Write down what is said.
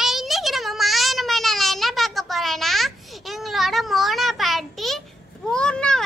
இன்னைக்கு நம்ம மாயனமனால என்ன பார்க்க போறோம்னா, எங்களோட மோனா பாட்டி பூர்ண.